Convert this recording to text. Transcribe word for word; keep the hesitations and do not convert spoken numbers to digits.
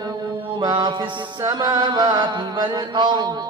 ما في السماوات والأرض.